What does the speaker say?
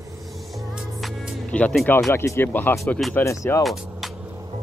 Que já tem carro já aqui que arrastou aqui o diferencial, ó.